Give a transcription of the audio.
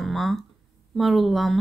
Marullanma.